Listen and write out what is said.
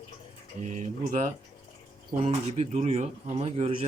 Bu da onun gibi duruyor ama göreceğiz.